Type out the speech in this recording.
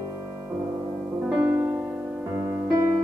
(no speech)